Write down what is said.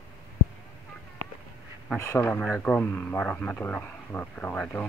Assalamualaikum warahmatullahi wabarakatuh.